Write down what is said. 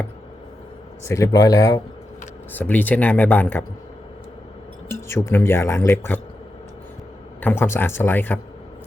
เสร็จเรียบร้อยแล้ว สำลีเช็ดหน้าแม่บ้านครับ ชุบน้ำยาล้างเล็บครับ ทำความสะอาดสไลด์ครับ